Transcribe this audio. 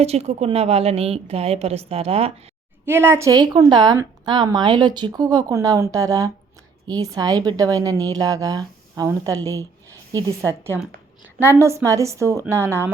చిక్కుకున్న వాళ్ళని గాయపరుస్తారా? ఇలా చేయకుండా ఆ మాయలో చిక్కుకోకుండా ఉంటారా? ఈ సాయి బిడ్డవైన నీలాగా. అవును తల్లి, ఇది సత్యం. నన్ను స్మరిస్తూ నా నామ.